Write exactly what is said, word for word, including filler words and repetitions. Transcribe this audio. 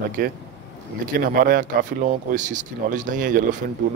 के। लेकिन हमारे यहाँ काफ़ी लोगों को इस चीज़ की नॉलेज नहीं है। Yellowfin tuna.